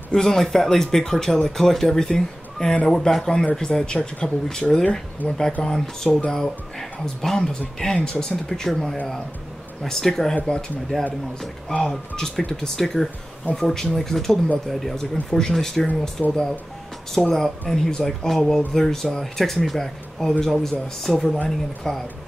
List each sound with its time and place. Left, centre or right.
0.1 s speech: centre
5.2 s speech: left
5.6 s speech: centre
16.2 s speech: centre
17.3 s speech: centre